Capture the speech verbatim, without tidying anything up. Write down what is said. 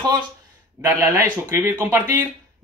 Darle a like, suscribir, compartir.